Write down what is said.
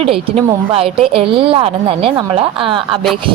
ഡേറ്റിന് മുമ്പായിട്ട് എല്ലാവരും തന്നെ നമ്മൾ അപേക്ഷ.